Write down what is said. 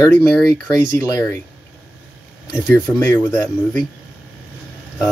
Dirty Mary, Crazy Larry, if you're familiar with that movie.